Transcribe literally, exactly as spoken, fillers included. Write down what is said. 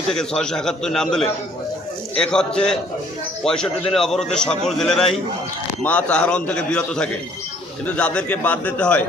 থেকে ছয়শো একাত্তর নাম দিলে এক হচ্ছে পঁয়ষট্টি দিনের অবরোধে সকল জেলেরাই মাছ আহরণ থেকে বিরত থাকে, কিন্তু যাদেরকে বাদ দিতে হয়।